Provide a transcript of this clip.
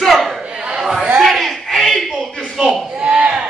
Serve that is able this morning.